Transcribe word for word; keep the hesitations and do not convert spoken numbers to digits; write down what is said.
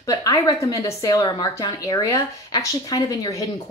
But I recommend a sale or a markdown area actually kind of in your hidden corner.